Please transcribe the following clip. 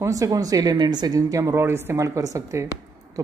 कौन से कौन से एलिमेंट्स हैं जिनके हम रॉड इस्तेमाल कर सकते हैं? तो।